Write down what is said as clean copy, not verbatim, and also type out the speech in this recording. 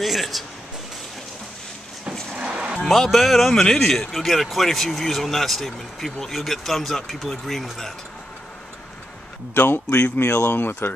It. My bad, I'm an idiot. You'll get quite a few views on that statement. You'll get thumbs up, people agreeing with that. Don't leave me alone with her.